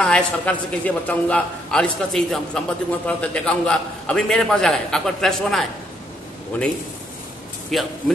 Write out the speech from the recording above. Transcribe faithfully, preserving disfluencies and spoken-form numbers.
है, सरकार से कैसे बचाऊंगा और इसका सही संपत्ति को थोड़ा दिखाऊंगा। अभी मेरे पास जगह है, आपका ट्रस्ट बना है वो नहीं क्या।